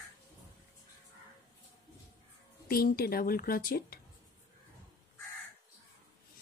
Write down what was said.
তিনটে double crochet.